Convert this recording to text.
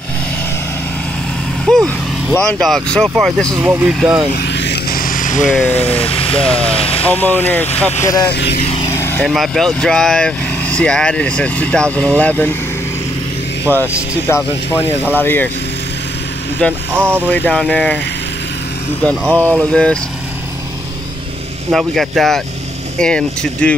Whew. Laundog, so far this is what we've done with the homeowner Cub Cadet and my belt drive. See, I had it since 2011 plus 2020 is a lot of years. We've done all the way down there. We've done all of this. Now we got that in to do.